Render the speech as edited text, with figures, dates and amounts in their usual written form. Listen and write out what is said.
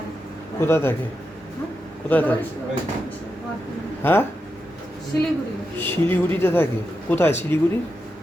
কোথায় থাকে? কোথায় থাকে? হ্যাঁ, শিলিগুড়ি। শিলিগুড়িতে থাকে। কোথায় শিলিগুড়ি?